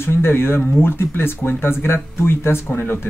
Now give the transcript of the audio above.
Indebido de múltiples cuentas gratuitas con el objetivo.